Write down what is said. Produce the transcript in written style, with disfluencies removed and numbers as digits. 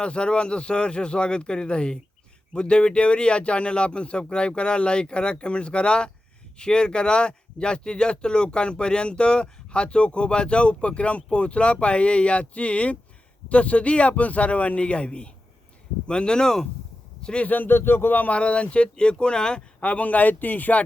सर्वांचं सहर्ष स्वागत करीत आहे. बुद्ध विटेवरी या चॅनलला आपण सबस्क्राईब करा, लाईक करा, कमेंट्स करा, शेअर करा. जास्तीत जास्त लोकांपर्यंत हा चोखोबाचा उपक्रम पोहोचला पाहिजे याची तसदी आपण सर्वांनी घ्यावी. बंधूंनो, श्री संत चोखोबा महाराजांचे एकूण अभंग आहेत 308.